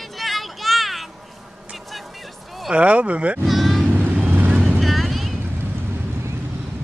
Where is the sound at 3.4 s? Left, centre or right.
Centre.